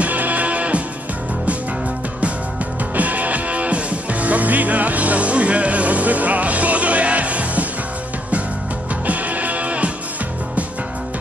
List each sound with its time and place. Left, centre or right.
0.0 s music: right
3.0 s music: right
9.0 s music: right